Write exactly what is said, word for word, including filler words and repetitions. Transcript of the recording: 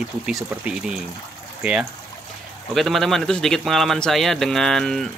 Putih seperti ini. Oke ya. Oke teman-teman, itu sedikit pengalaman saya dengan.